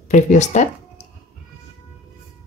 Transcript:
Previous step.